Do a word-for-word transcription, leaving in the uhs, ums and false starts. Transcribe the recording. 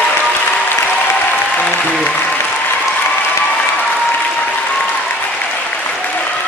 Thank you.